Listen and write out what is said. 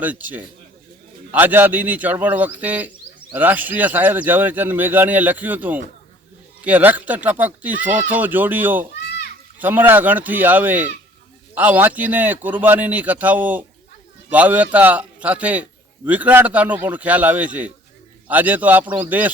જ છે. આઝાદીની ચળવળ વખતે રાષ્ટ્રીય શાયર ઝવેરચંદ મેઘાણીએ લખ્યું હતું કે રક્ત ટપકતી સો સો જોડીઓ સમરા ગણથી આવે. આ વાંચીને કુરબાનીની કથાઓ ભવ્યતા સાથે વિકરાળતાનો પણ ખ્યાલ આવે છે. આજે તો આપણો દેશ.